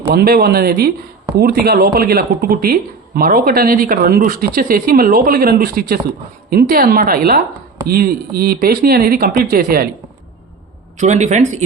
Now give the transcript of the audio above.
One by one అనేది పూర్తిగా లోపలికి ఇలా కుట్టు కుట్టి మరొకటి అనేది ఇక్కడ 2 స్టిచ్చెస్ వేసి మళ్ళీ లోపలికి 2 స్టిచ్చెస్, ఇంతే అన్నమాట. ఇలా ఈ పేస్ట్ని అనేది కంప్లీట్ చేసేయాలి. చూడండి ఫ్రెండ్స్,